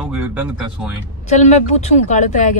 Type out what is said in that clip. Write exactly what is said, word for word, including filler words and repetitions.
ढंग तै सोए। चल मैं पूछूं काले तो आ गया।